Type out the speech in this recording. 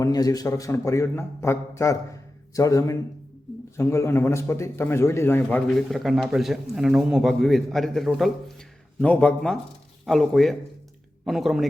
વન્યજીવ સંરક્ષણ પરિયોજના. ભાગ 4, જળ, જમીન, જંગલ અને વનસ્પતિ. તમે જોઈ લેજો, અહીંયા ભાગ વિવિધ પ્રકારના આપેલ છે અને નવમો ભાગ વિવિધ. આ રીતે ટોટલ 9 ભાગમાં આ લોકોએ અનુક્રમણી.